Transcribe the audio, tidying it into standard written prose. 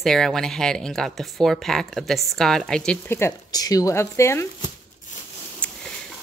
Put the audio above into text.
There, I went ahead and got the 4-pack of the Scott. I did pick up 2 of them.